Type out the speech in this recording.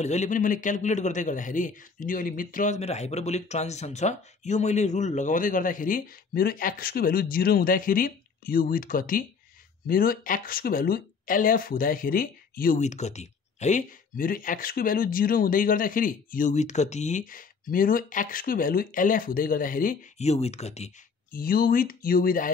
जहिले पनि मैले क्यालकुलेट गर्दै गर्दाखेरि जुन यो अहिले मित्रज मेरो हाइपरबोलिक ट्रान्जिसन छ, यो मैले रुल लगाउँदै गर्दाखेरि मेरो एक्सको भ्यालु 0 हुँदाखेरि यो विथ कति, मेरो एक्सको भ्यालु एलएफ हुँदाखेरि यो विथ कति है, मेरो एक्सको भ्यालु 0 हुँदै गर्दाखेरि यो विथ कति, मेरो एक्सको भ्यालु एलएफ हुँदै गर्दाखेरि यो विथ कति, यो विथ आयो।